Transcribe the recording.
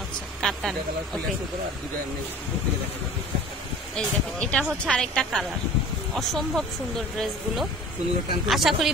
আচ্ছা, কাতান। ওকে, এই দেখেন, এটা হচ্ছে আরেকটা কালার। অসম্ভব সুন্দর ড্রেসগুলো, আশা করি।